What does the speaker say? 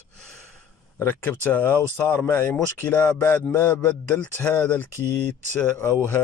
ركبتها وصار معي مشكلة بعد ما بدلت هذا ال kit أو.